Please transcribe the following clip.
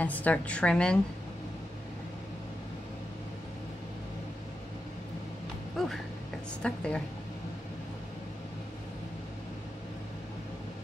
And start trimming. Ooh, got stuck there.